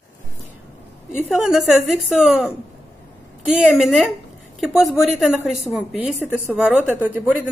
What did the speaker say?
Ήθελα να σας δείξω τι έμεινε και πώς μπορείτε να χρησιμοποιήσετε σοβαρότατα, ότι μπορείτε.